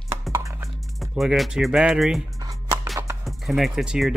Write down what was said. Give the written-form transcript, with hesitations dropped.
Plug it up to your battery, connect it to your